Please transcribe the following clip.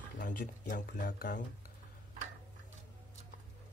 Lanjut yang belakang.